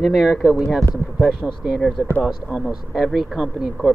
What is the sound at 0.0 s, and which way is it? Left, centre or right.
Speech, centre.